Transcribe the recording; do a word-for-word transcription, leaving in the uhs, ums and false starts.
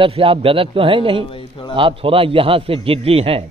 से आप गलत तो हैं नहीं, आप थोड़ा यहाँ से जिद्दी हैं।